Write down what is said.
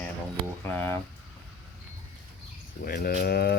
ลองดูครับ สวยเล